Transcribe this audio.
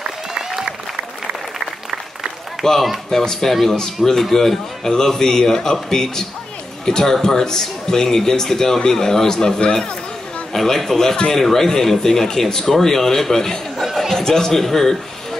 Wow, that was fabulous. Really good. I love the upbeat guitar parts playing against the downbeat. I always love that. I like the left-handed, right-handed thing. I can't score you on it, but it doesn't hurt.